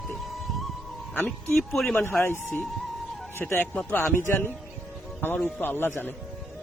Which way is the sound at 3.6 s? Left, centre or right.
Centre.